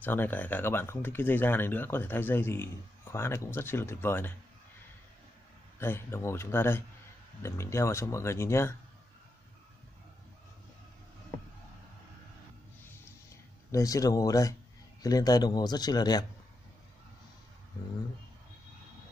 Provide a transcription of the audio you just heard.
Sau này cả các bạn không thích cái dây da này nữa, có thể thay dây thì khóa này cũng rất chi là tuyệt vời này. Đây, đồng hồ của chúng ta đây, để mình đeo vào cho mọi người nhìn nhá. Đây chiếc đồng hồ đây, cái lên tay đồng hồ rất chi là đẹp.